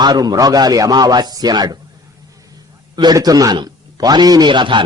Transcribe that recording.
6 మృగాలి అమావాస్య నాడు. వెడుతున్నాను, పోనీ మీ రథాన్ని.